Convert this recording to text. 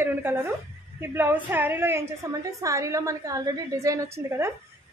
Maroon colour. ఈ blouse శారీలో ఏం చేసామంటే శారీలో మనకి ఆల్రెడీ డిజైన్ వచ్చింది కదా.